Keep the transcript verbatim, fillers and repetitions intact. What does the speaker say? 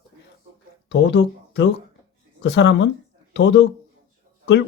도덕, 덕, 그 사람은 도덕을.